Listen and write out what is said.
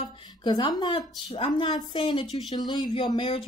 Because I'm not saying that you should leave your marriage.